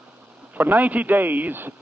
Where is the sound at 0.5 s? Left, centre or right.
Right.